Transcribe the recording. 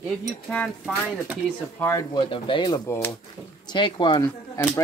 If you can't find a piece of hardwood available, take one and break.